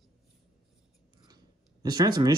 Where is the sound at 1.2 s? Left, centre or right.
Centre.